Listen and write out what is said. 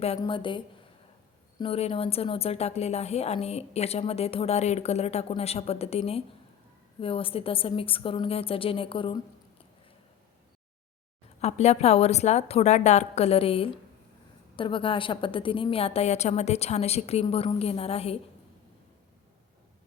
बॅगमध्ये नूर 1चं नोझल टाकलेलं आहे आणि याच्यामध्ये थोडा रेड कलर टाकून अशा पद्धतीने व्यवस्थित असं मिक्स करून घ्यायचं, जेणेकरून आपल्या फ्लावर्सला थोडा डार्क कलर येईल. तर बघा, अशा पद्धतीने मी आता याच्यामध्ये छान अशी क्रीम भरून घेणार आहे.